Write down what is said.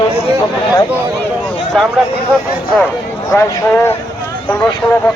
বলতে চাই, আমরা দীর্ঘদিন পর প্রায় 15-16।